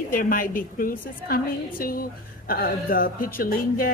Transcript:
There might be cruises coming to the Pichilingue.